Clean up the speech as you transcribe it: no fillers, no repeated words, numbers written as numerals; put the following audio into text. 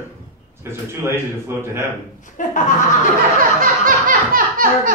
It's because they're too lazy to float to heaven.